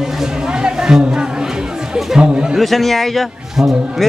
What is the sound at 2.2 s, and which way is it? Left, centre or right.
Speech, centre.